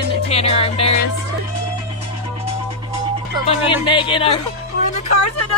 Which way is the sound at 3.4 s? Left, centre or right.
Centre.